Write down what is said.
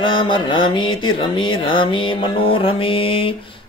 Rama రామేతి రమే రామే మనోరమే.